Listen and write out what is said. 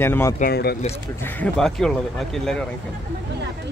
ഞാൻ മാത്രമാണ് ഇവിടെ ലെഫ്റ്റ് ബാക്കിയുള്ളത്. ബാക്കി എല്ലാവരും ഇറങ്ങിക്കഴിഞ്ഞു.